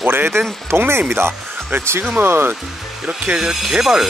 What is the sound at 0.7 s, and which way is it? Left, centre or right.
Speech, right.